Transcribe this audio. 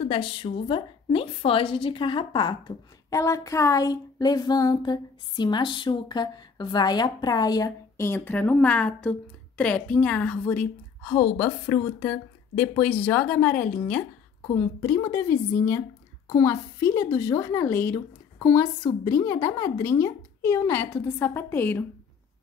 Da chuva, nem foge de carrapato. Ela cai, levanta, se machuca, vai à praia, entra no mato, trepa em árvore, rouba fruta, depois joga amarelinha com o primo da vizinha, com a filha do jornaleiro, com a sobrinha da madrinha e o neto do sapateiro.